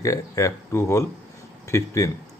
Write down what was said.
F2 হ'ল 15।